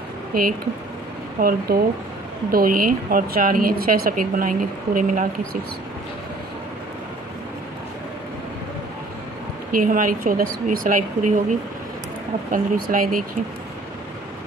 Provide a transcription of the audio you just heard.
1 और 2, 2 ये और 4 ये, 6 सफ़ेद बनाएंगे पूरे मिला के 6। ये हमारी 14वीं सिलाई पूरी होगी। अब 15वीं सिलाई देखिए।